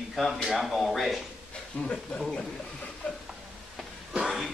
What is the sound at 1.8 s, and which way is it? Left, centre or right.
Speech, left.